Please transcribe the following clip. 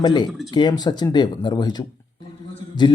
MLA K M Sachin Dev നിർവഹിച്ചു.